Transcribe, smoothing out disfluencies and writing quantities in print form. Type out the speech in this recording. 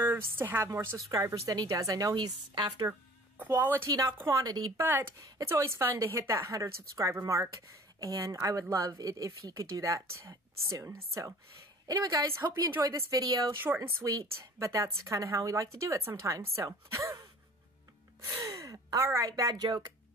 To have more subscribers than he does. I know he's after quality, not quantity, but it's always fun to hit that 100 subscriber mark, and I would love it if he could do that soon. So anyway, guys, hope you enjoyed this video. Short and sweet, but that's kind of how we like to do it sometimes. So all right, bad joke.